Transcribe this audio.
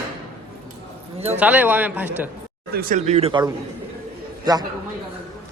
चालेल वाम्या fast. Selfie video काढून जा.